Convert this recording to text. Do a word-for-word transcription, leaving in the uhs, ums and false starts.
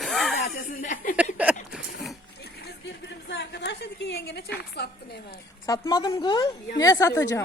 Bahçesinde. İkimiz birbirimize arkadaş dedik ki yengene çabuk sattın hemen. Satmadım kız. Niye satacağım?